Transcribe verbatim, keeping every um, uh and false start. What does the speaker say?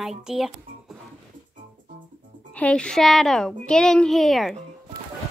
Idea. Hey, Shadow, get in here.